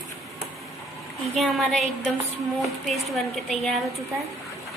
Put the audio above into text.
ये हमारा एकदम स्मूथ पेस्ट बनके तैयार हो चुका है।